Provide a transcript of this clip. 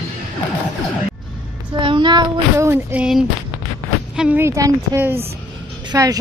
So now we're going in Henry Denter's treasure.